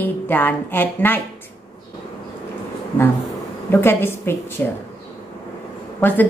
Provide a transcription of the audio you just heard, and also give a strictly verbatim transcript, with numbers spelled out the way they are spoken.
Done at night. Now, look at this picture. What's the